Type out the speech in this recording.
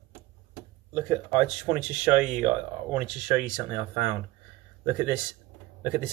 Look at, I just wanted to show you, I wanted to show you something I found. Look at this. Look at this.